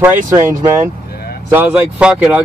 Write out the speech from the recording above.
Price range, man. Yeah. So I was like, fuck it, I'll